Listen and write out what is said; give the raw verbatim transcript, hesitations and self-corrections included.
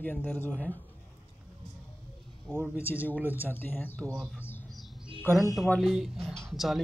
के अंदर जो है और भी चीज़ें उलझ जाती हैं, तो आप करंट वाली जाली।